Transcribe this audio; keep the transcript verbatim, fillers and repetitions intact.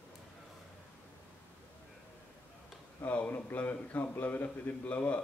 Oh, we're not blowing it. We can't blow it up. It didn't blow up.